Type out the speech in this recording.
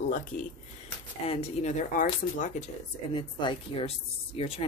Lucky. And, you know, there are some blockages, and it's like you're trying